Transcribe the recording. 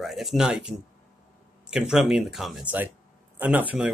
Right. If not, you can confront me in the comments. I'm not familiar.